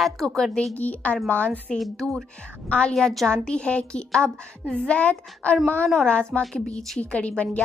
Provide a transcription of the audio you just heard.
को कर देगी अरमान से दूर। आलिया जानती है कि अब ज़ैद अरमान और आजमा के बीच ही कड़ी बन गया।